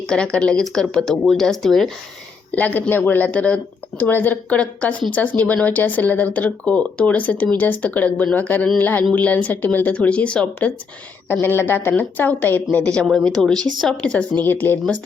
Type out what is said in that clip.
करा, कर लगेच करपतो गूळ, जास्त वेळ लागत नाही गुळाला. तर तुम्हाला जर कडक चाचणी बनवायची असेल ना तर थोडंसं तुम्ही जास्त कडक बनवा, कारण लहान मुलांसाठी मला तर थोडीशी सॉफ्टच, कारण त्यांना दातांना चावता येत नाही, त्याच्यामुळे मी थोडीशी सॉफ्ट चाचणी घेतली आहे. मस्त.